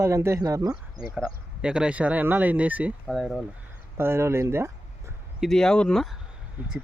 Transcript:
ఎంత వేసినారు? ఎకరా. ఎకరా వేసారా? ఎన్నాళ్ళు అయింది వేసి? 15 రోజులు. 15 రోజులు అయిందా? ఇది ఏ ఊరునా?